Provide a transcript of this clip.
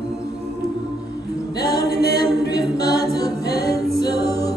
Down in them drift mines of Pennsylvania.